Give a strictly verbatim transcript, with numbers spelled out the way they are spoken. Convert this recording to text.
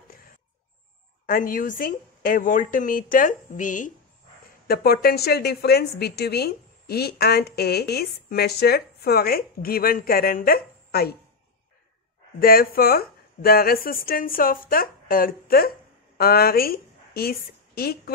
And using a voltmeter V, the potential difference between E and A is measured for a given current I. Therefore, the resistance of the earth R E is equal.